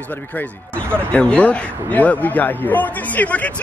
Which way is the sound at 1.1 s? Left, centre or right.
Centre.